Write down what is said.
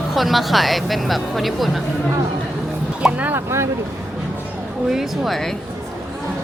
คนมาขายเป็นแบบคนญี่ปุ่นอะ เทียนน่ารักมากดูดิ อุ้ยสวย